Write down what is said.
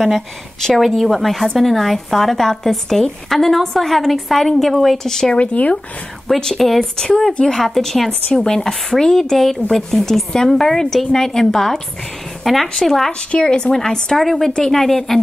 Going to share with you what my husband and I thought about this date. And then also I have an exciting giveaway to share with you, which is two of you have the chance to win a free date with the December Date Night Inbox. And actually last year is when I started with Date Night In, and